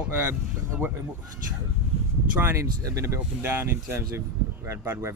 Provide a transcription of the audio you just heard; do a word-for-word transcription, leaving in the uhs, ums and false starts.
Uh, training's been a bit up and down in terms of we had bad weather.